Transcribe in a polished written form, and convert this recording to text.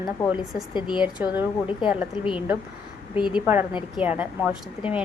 Police സ്ഥിരീകരിച്ചതോടുകൂടി കേരളത്തിൽ വീണ്ടും ഭീതി പടർന്നിരിക്കുകയാണ്. മോഷണത്തിന്.